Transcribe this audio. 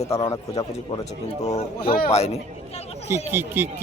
তারা অনেক খোঁজাখুঁজি করেছে, কিন্তু কেউ পায়নি। কি কি কি?